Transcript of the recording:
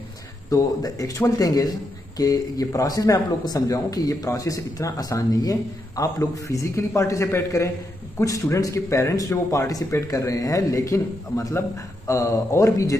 तो the actual thing is कि ये प्रोसेस मैं आप लोग को समझाऊं कि ये प्रोसेस इतना आसान नहीं है। आप लोग फिजिकली पार्टिसिपेट करें, कुछ स्टूडेंट्स के पेरेंट्स जो वो पार्टिसिपेट कर रहे हैं, लेकिन मतलब और भी।